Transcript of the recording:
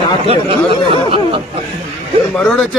మరోడు.